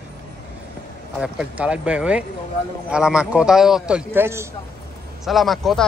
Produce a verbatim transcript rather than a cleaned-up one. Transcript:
A despertar al bebé, a la mascota de Doctor Tech. Esa es la mascota.